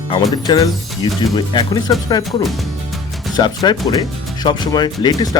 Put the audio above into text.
আমাদের চ্যানেল ইউটিউবে এখনই সাবস্ক্রাইব করুন। সাবস্ক্রাইব করে সবসময় লেটেস্ট।